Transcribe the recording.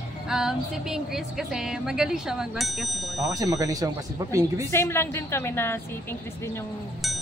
Si Pingris kasi magaling siya mag-basketball. Ah, kasi magaling siya mag-basketball. Pingris? Same lang din kami na si Pingris din yung